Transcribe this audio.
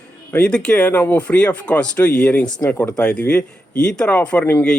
ಇದಕ್ಕೆ ನಾವು free of cost ಇಯರಿಂಗ್ಸ್ನ ಕೊಡ್ತಾ ಇದ್ದೀವಿ. ಈ ಥರ ಆಫರ್ ನಿಮಗೆ.